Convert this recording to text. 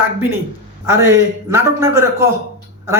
রাখবি নি? আরে নাটক না করে কহ।